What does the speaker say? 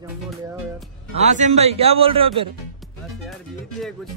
हाँ सिम भाई क्या बोल रहे हो फिर? बस यार जीत लिए कुछ।